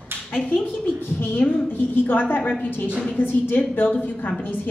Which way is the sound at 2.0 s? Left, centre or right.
Left.